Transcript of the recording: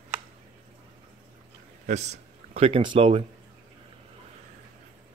It's clicking slowly.